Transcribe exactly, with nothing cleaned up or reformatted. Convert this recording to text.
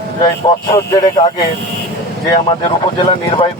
এই বছর দেড়েক আগে যে আমাদের উপজেলা নির্বাহী।